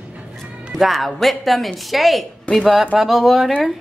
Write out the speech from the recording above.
You got to whip them in shape. We bought bubble water.